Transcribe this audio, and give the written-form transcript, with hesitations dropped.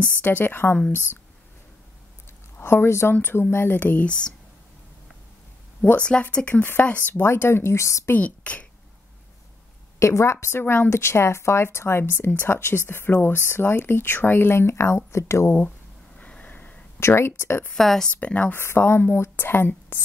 Instead it hums. Horizontal melodies. What's left to confess? Why don't you speak? It wraps around the chair 5 times and touches the floor, slightly trailing out the door. Draped at first, but now far more tense.